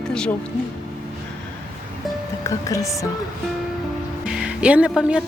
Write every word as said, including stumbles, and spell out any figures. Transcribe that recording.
Жовтня. Така краса. Я не пам'ятаю.